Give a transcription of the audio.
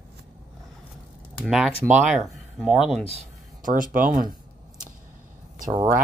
Max Meyer, Marlins, first Bowman. To